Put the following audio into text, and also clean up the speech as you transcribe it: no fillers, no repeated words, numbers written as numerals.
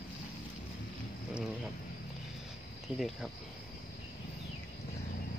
นี่ครับ ที่เด็ดครับ